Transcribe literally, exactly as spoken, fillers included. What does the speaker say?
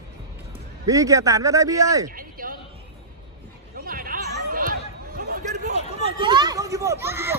Bi kìa, tản ra đây Bi ơi.